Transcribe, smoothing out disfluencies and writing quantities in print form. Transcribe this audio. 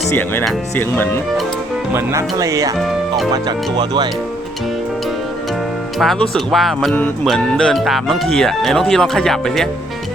เสียงเลยนะ เสียงเหมือนน้ำทะเลอ่ะออกมาจากตัวด้วย ป้ารู้สึกว่ามันเหมือนเดินตามน้องทีอ่ะในน้องทีลองขยับไปสิ